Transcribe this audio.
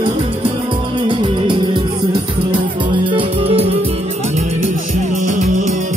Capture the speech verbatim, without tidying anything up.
Te volim, sestro moja, najviše na